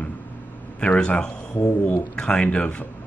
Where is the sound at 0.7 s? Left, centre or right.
Left.